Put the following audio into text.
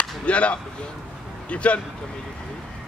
Viens là. Gibson.